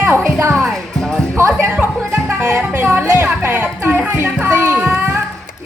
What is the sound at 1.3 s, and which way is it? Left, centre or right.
Music, right.